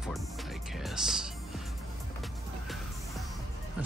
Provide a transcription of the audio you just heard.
For I guess.